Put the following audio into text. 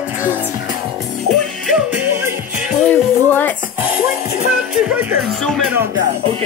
Wait, what? We trapped it right there. Zoom in on that. Okay.